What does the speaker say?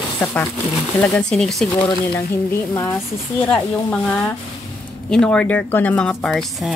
Sa packing. Talagang sinisiguro nilang hindi masisira yung mga in-order ko na mga parcel.